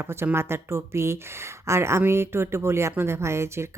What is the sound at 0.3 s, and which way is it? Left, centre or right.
Speech, right.